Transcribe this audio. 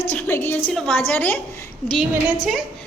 চলে গিয়েছিল বাজারে, ডিম এনেছে।